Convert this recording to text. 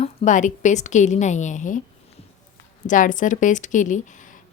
बारीक पेस्ट केली नाही आहे, जाडसर पेस्ट केली.